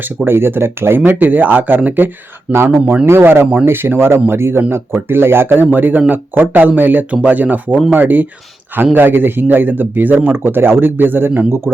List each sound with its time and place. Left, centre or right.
0.3 s speech: right
2.5 s speech: right
3.1 s speech: right
10.3 s speech: right